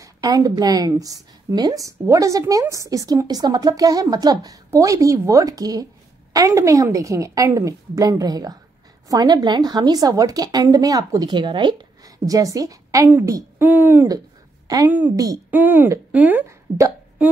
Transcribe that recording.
End blends means what does it means? इसका मतलब क्या है? मतलब कोई भी वर्ड के एंड में हम देखेंगे, एंड में ब्लेंड रहेगा। फाइनल ब्लेंड हमेशा वर्ड के एंड में आपको दिखेगा, राइट? जैसे N D and, N D and, D.